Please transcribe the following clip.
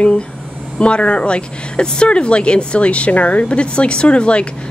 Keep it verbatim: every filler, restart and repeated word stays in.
Modern art, like, it's sort of like installation art, but it's like sort of like